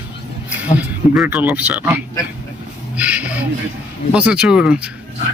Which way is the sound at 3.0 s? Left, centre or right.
Centre.